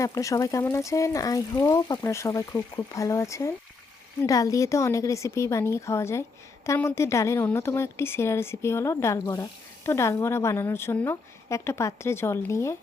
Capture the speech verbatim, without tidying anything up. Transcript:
আপনারা সবাই কেমন আছেন? I hope আপনারা সবাই খুব খুব ভালো আছেন। ডাল দিয়ে তো অনেক রেসিপি বানিয়ে খাওয়া যায়, তার মধ্যে ডালের অন্যতম একটি সেরা রেসিপি হলো ডাল বড়া। তো ডাল বড়া বানানোর জন্য একটা পাত্রে জল নিয়ে।